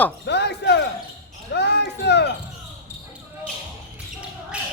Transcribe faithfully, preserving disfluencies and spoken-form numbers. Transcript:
Nice! Nice!